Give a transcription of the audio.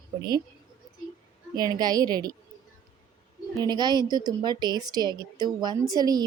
ಪುಡಿ. ಎಣ್ಗಾಯಿ ರೆಡಿ. ಎಣ್ಗಾಯಿ ಅಂತೂ ತುಂಬ ಟೇಸ್ಟಿಯಾಗಿತ್ತು. ಒಂದ್ಸಲಿ.